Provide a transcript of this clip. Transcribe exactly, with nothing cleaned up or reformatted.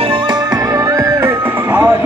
आज।